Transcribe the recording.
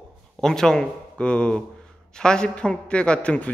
엄청 그 40평대 같은